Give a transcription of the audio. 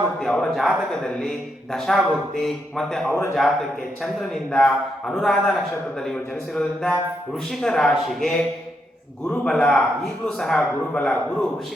ಅವರ ಜಾತಕದಲ್ಲಿ ದಶಾಭುಕ್ತಿ ಮತ್ತು ಅವರ ಜಾತಕಕ್ಕೆ ಚಂದ್ರನಿಂದ ಅನುರಾಧ ನಕ್ಷತ್ರದಲ್ಲಿ ಇವರು ಜನಿಸಿರೋದ್ರಿಂದ ವೃಶ್ಚಿಕ ರಾಶಿಗೆ ಗುರುಬಲ, ಈಗಲೂ ಸಹ ಗುರುಬಲ, ಗುರು ವೃಶ್ಚಿಕ.